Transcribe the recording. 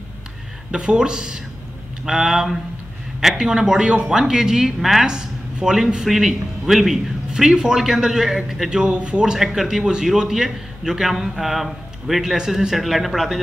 The force acting on a body of 1 kg mass falling freely will be, free fall के अंदर जो force act करती है वो जीरो होती है, जो कि हम वेटलेसनेस इन सैटेलाइट में पढ़ाते हैं।